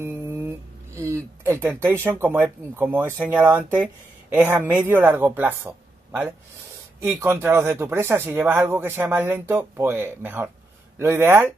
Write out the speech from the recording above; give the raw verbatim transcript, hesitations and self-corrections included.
El Temptation, como he, como he señalado antes, es a medio largo plazo, ¿vale? Y contra los de tu presa, si llevas algo que sea más lento, pues mejor. Lo ideal.